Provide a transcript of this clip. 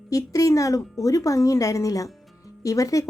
ഇത്രയും നാളും ഒരു ഭംഗിയുണ്ടായിരുന്നില്ല. ഇവരുടെ.